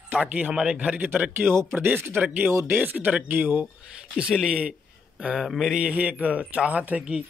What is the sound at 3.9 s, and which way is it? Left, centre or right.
Speech, centre.